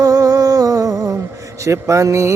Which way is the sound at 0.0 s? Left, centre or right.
Right.